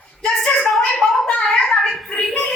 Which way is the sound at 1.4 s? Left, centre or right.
Left.